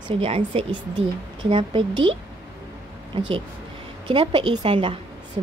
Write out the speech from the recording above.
So the answer is D. Kenapa D? Okay. Kenapa A salah?